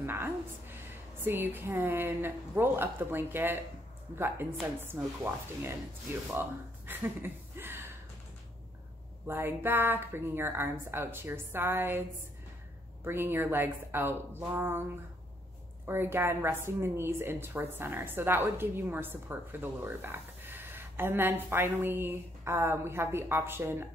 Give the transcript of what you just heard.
Mat. So you can roll up the blanket. We've got incense smoke wafting in. It's beautiful. Lying back, bringing your arms out to your sides, bringing your legs out long, or again, resting the knees in towards center. So that would give you more support for the lower back. And then finally, we have the option